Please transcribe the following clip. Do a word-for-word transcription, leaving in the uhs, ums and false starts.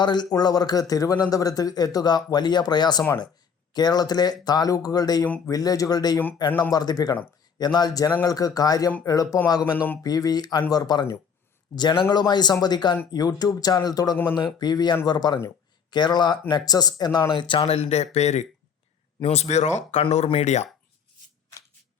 ിൽ ഉള്ളവർക്ക് തിരുവനന്തപുരത്ത് എത്തുക വലിയ പ്രയാസമാണ്. കേരളത്തിലെ താലൂക്കുകളുടെയും വില്ലേജുകളുടെയും എണ്ണം വർദ്ധിപ്പിക്കണം. എന്നാൽ ജനങ്ങൾക്ക് കാര്യം എളുപ്പമാകുമെന്നും പി വി അൻവർ പറഞ്ഞു. ജനങ്ങളുമായി സംവദിക്കാൻ യൂട്യൂബ് ചാനൽ തുടങ്ങുമെന്ന് പി വി അൻവർ പറഞ്ഞു. കേരള നെക്സസ് എന്നാണ് ചാനലിന്റെ പേര്. News bureau, Kannur media.